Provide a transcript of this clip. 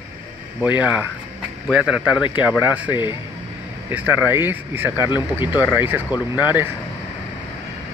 Voy a tratar de que abrace esta raíz y sacarle un poquito de raíces columnares.